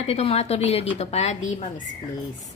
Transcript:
Itong mga tornilyo dito para di ma-misplace.